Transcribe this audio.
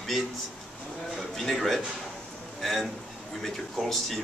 Bit vinaigrette, and we make a cold steam.